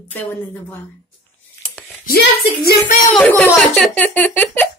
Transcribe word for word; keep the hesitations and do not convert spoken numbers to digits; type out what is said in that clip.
Пиво не добавили. Живчик, це пиво, короче.